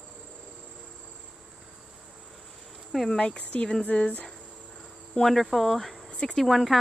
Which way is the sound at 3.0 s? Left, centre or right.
Centre.